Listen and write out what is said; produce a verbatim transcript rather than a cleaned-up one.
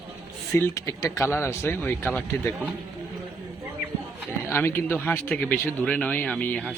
Silk একটা colour আছে, ওই কালারটি দেখুন। আমি কিন্তু হাঁস থেকে বেশি দূরে নয়, আমি হাঁস।